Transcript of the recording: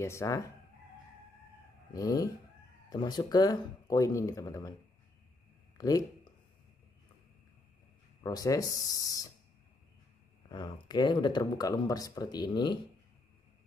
Biasa. Nih, kita masuk ke koin ini teman-teman. Klik proses. Oke, udah terbuka lembar seperti ini.